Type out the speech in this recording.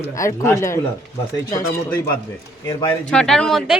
আর cooler. Cooler, বাস এই ছটার মধ্যেই বাঁধবে, এর বাইরে ছটার মধ্যে।